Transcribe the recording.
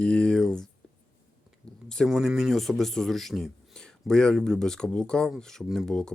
І цим вони мені особисто зручні. Бо я люблю без каблука, щоб не було.